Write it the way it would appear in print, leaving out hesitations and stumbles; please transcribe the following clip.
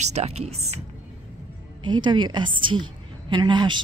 Stuckey's. AWST International.